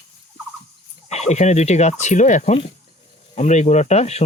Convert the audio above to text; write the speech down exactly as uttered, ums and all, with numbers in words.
এখানে দুইটি গাছ ছিল, এখন আমরা এই গোড়াটা।